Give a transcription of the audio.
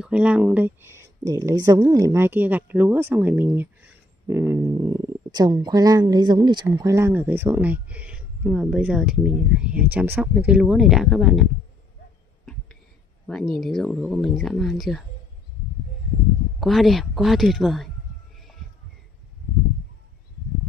Khoai lang ở đây để lấy giống để mai kia gặt lúa xong rồi mình trồng khoai lang, lấy giống để trồng khoai lang ở cái ruộng này. Nhưng mà bây giờ thì mình phải chăm sóc cái lúa này đã các bạn ạ. Các bạn nhìn thấy ruộng lúa của mình dã man chưa? Quá đẹp, quá tuyệt vời.